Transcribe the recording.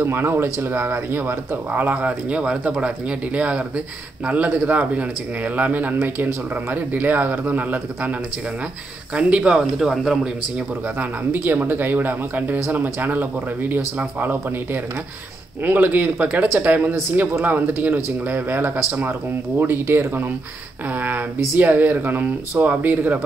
மன உளைச்சலுக்கு ஆகாதீங்க, ஆளாகாதீங்க, வருத்தப்படாதீங்க. டிலே ஆகிறது நல்லதுக்கு தான் அப்படின்னு நினச்சிக்கோங்க. எல்லாமே நன்மைக்கேன்னு சொல்கிற மாதிரி டிலே ஆகிறதும் நல்லதுக்கு தான் நினச்சிக்கோங்க. கண்டிப்பாக வந்துட்டு வந்துட முடியும் சிங்கப்பூருக்கு. அதான் நம்பிக்கையை மட்டும் கைவிடாமல் கண்டினியூஸாக நம்ம சேனலில் போடுற வீடியோஸ்லாம் ஃபாலோ பண்ணிக்கிட்டே இருங்க. உங்களுக்கு இப்போ கிடைச்ச டைம் வந்து சிங்கப்பூர்லாம் வந்துட்டீங்கன்னு வச்சுங்களேன், வேலை கஷ்டமாக இருக்கும், ஓடிக்கிட்டே இருக்கணும், பிஸியாகவே இருக்கணும். ஸோ அப்படி இருக்கிறப்ப.